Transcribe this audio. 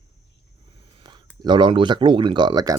เราลองดูสักลูกหนึ่งก่อนละกัน